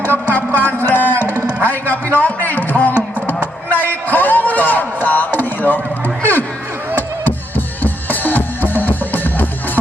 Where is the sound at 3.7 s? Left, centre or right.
Left.